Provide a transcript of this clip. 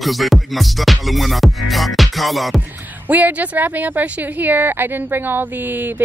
Cause they like my style, and when I pop the collar, We are just wrapping up our shoot here. I didn't bring all the